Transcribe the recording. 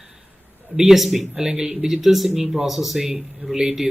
DSP അല്ലെങ്കിൽ digital signal processing relate.